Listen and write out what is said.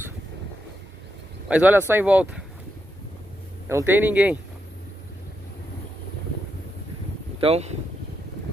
Mas olha só em volta. Não tem ninguém. Então,